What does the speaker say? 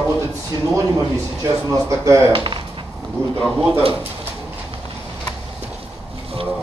Работать с синонимами. Сейчас у нас такая будет работа.